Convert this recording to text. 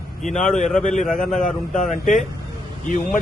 ఈనాడు ఎర్రబెల్లి రగన్న గారు ఉంటారంటే ఈ ఉమ్మడి.